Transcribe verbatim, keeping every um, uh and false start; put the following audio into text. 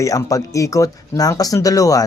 Ang pag-ikot ng kasundaluhan.